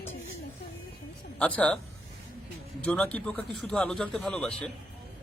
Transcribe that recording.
আচ্ছা, জোনাকি পোকা কি শুধু আলো জ্বালতে ভালোবাসে?